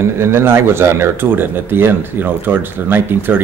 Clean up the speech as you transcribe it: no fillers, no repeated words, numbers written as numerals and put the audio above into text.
And then I was on there too, then at the end, you know, towards the 1930.